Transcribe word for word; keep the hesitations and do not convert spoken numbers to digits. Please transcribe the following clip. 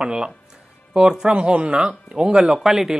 பண்ணலாம். இப்போ work from ஹோம்னா உங்கள் லொக்காலிட்டியில்.